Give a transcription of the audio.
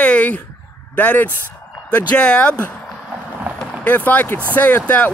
That it's the jab, if I could say it that